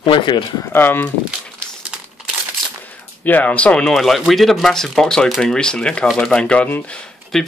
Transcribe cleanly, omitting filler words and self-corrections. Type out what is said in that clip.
Wicked. Yeah, I'm so annoyed. Like, we did a massive box opening recently at Cardfight Vanguard, and